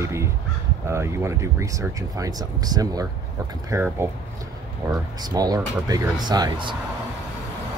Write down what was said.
Maybe you want to do research and find something similar or comparable or smaller or bigger in size.